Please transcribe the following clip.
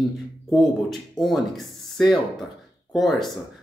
Cobalt, Onix, Celta, Corsa.